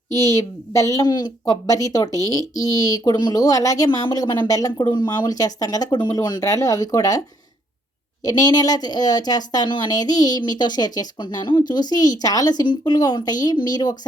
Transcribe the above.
ఈ బెల్లం కొబ్బరితోటి ఈ కుడుములు, అలాగే మామూలుగా మనం బెల్లం కుడుములు మామూలు చేస్తాం కదా, కుడుములు ఉండ్రాలు, అవి కూడా నేను ఎలా చేస్తాను అనేది మీతో షేర్ చేసుకుంటున్నాను. చూసి చాలా సింపుల్గా ఉంటాయి. మీరు ఒకసారి.